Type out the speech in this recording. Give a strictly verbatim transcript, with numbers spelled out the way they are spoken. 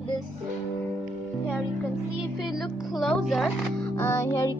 This here you can see, if you look closer, uh, here you